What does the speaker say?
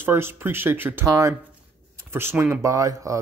First, appreciate your time for swinging by.